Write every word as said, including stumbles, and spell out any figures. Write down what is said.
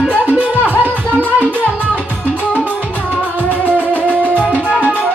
প্রেম বিরহের জ্বালাই গেলাম মরিয়া রে।